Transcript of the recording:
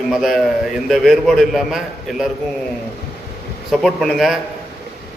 மத எந்த வேறுபாடும் இல்லாமல் எல்லாருக்கும் சப்போர்ட் பண்ணுங்கள்.